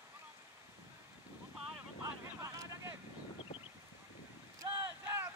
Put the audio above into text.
Vamos para a área, vamos para a área, vamos para a área.